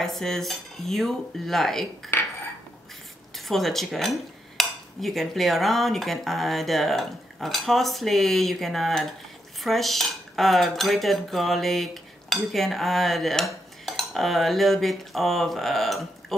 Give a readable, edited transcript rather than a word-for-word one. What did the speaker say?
Spices you like for the chicken. You can play around. You can add parsley, you can add fresh grated garlic, you can add a little bit of